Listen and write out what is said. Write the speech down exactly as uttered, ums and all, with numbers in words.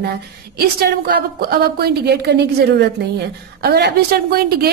है। इस टर्म को अब आपको अब आपको इंटीग्रेट करने की जरूरत नहीं है। अगर आप इस टर्म को इंटीग्रेट।